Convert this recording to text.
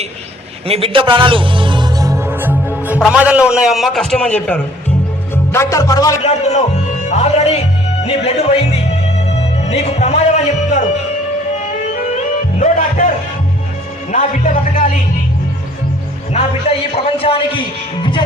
మీ బిడ్డ ప్రాణాలు ప్రమాదంలో ఉన్నాయమ్మా, కష్టం అని చెప్పారు. డాక్టర్ పర్వాలేదు, మాట్లాడుతున్నావు, ఆల్రెడీ నీ బ్లడ్ పోయింది, నీకు ప్రమాదం అని చెప్తున్నారు. నో డాక్టర్, నా బిడ్డ బతకాలి, నా బిడ్డ ఈ ప్రపంచానికి.